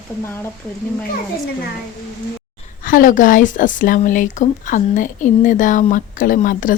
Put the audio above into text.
അപ്പം നാളെ പൊരിഞ്ഞ മഴ. ഹലോ ഗായ്സ്, അസ്സലാമു അലൈക്കും. ഇന്നിതാ മക്കൾ മദ്രസ.